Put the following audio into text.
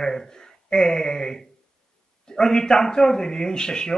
E ogni tanto vegnivo in sesion.